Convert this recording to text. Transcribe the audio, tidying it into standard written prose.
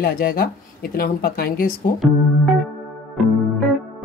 आ जाएगा, इतना हम पकाएंगे इसको।